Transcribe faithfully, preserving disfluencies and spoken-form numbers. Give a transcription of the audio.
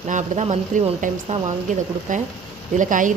நான் அப்படி தான் monthly one times தான் வாங்கி அதை கொடுப்பேன். இதில் காய்கறி.